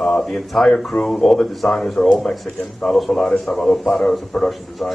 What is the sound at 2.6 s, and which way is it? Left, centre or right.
Speech, centre.